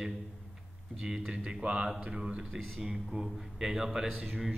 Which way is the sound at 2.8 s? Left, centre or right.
Centre.